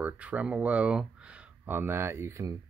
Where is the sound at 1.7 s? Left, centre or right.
Right.